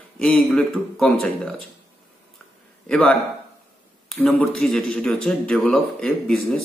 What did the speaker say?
এইগুলো একটু কম চাহিদা আছে। এবার নম্বর 3 যেটি, সেটি হচ্ছে develop a business.